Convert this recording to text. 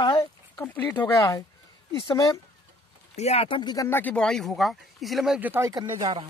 है, कंप्लीट हो गया है। इस समय ये आठम की गन्ना की बुआई होगा, इसलिए मैं जुताई करने जा रहा हूँ।